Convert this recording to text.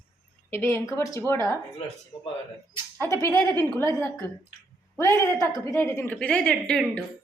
ಎಬೆ ಎಂಕ ಬಡ್ಚಿ ಬೋಡ. ಆಯ್ತಾ, ಪಿದಾಯ್ದ ತಿನ್ಕು, ಉಲಾಯ್ದ ತಕ್ಕು, ಉಲಾಯ್ದ ತಕ್ಕು, ಪಿದಾಯ್ದ ತಿನ್ಕು, ಪಿದಾಯ್ದ ಎಡ್ಡೆ ಉಂಡು.